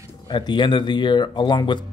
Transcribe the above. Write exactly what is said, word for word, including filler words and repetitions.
at the end of the year, along with